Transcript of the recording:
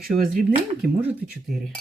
Якщо у вас дрібненькі, можете 4.